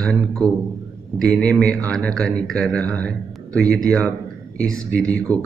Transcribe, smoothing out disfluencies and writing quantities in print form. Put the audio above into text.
धन को देने में आनाकानी कर रहा है, तो यदि आप इस विधि को।